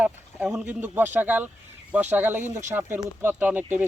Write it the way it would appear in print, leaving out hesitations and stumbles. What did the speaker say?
এখন কিন্তু বর্ষাকাল, বর্ষাকালে কিন্তু সাপের উৎপাতটা অনেকটা বেশি।